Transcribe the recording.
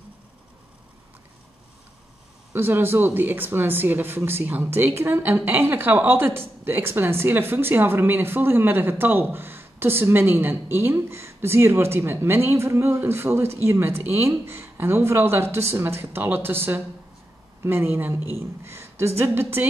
We zullen zo die exponentiële functie gaan tekenen. En eigenlijk gaan we altijd de exponentiële functie gaan vermenigvuldigen met een getal tussen min 1 en 1. Dus hier wordt die met min 1 vermenigvuldigd, hier met 1. En overal daartussen met getallen tussen min 1 en 1. Dus dit betekent